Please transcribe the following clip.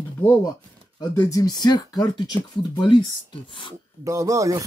Футбола отдадим всех карточек футболистов. Да-да, я.